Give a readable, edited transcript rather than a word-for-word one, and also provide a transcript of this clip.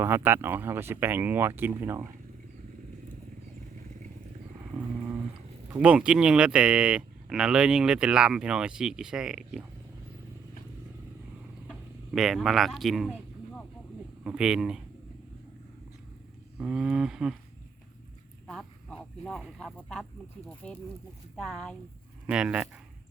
เฮาตัดออก เฮาก็สิไปให้งัวกินพี่น้อง ผักบุ้งกินยังเหลือแต่อันนั้นเลย ยังเหลือแต่ลำพี่น้อง ฉีกแซกอยู่ แบนมาลักกิน หมากเพนนี่ ตัดออกพี่น้อง ถ้าบ่ตัดมันสิบ่เป็น มันสิตาย แม่นแหละ